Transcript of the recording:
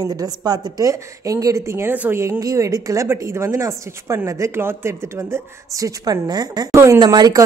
இந்த ட்ரெஸ் பார்த்துட்டு எங்கே எடுத்தீங்கன்னு. ஸோ எங்கேயும் எடுக்கலை, பட் இது வந்து நான் ஸ்டிச் பண்ணது, கிளாத் எடுத்துகிட்டு வந்து ஸ்டிச் பண்ணேன். ஸோ இந்த மாதிரி.